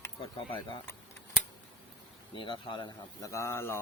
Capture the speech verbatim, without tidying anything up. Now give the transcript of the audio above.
กดเข้าไปก็ นี่ก็เข้าแล้วนะครับ แล้วก็รอ